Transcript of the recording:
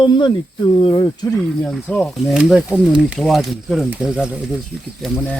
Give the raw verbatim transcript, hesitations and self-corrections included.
없는 잎들을 줄이면서 내년도에 꽃눈이 좋아지는 그런 결과를 얻을 수 있기 때문에.